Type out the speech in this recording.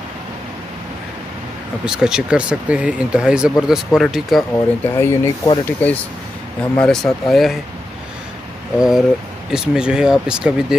आप इसका चेक कर सकते हैं, इंतहाई ज़बरदस्त क्वालिटी का और इंतहाई यूनिक क्वालिटी का इस हमारे साथ आया है। और इसमें जो है आप इसका भी देख।